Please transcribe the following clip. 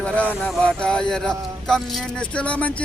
వరాన బాటాయరా. కమ్యూనిస్టుల మంచి.